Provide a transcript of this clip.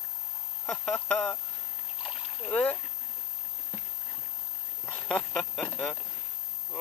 Ρε.